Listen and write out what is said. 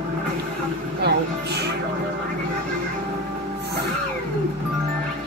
Ouch.